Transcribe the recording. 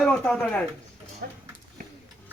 তাড়াতাড়ি আয়।